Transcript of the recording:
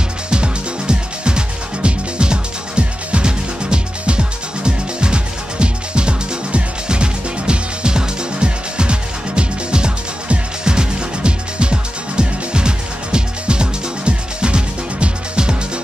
(no speech)